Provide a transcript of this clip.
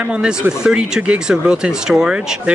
On this with 32 gigs of built-in storage.